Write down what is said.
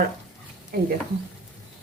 এই দেখো।